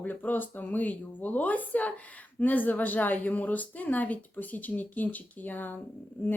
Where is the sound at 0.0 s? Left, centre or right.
Left.